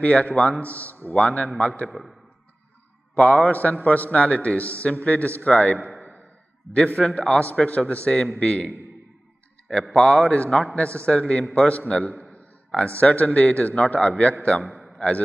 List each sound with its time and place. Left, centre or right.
0.0 s a man's voice: left
1.9 s a man's voice: centre
3.2 s a man's voice: left
9.7 s speech: centre
10.0 s a man's voice: centre
14.6 s a man's voice: centre
14.9 s a sound: centre